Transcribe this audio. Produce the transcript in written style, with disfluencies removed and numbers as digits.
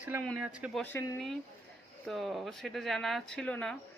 ছিলাম উনি আজকে বসেননি, তো সেটা জানা ছিল না।